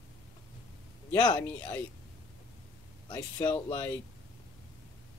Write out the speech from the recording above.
Yeah, I mean, I felt like.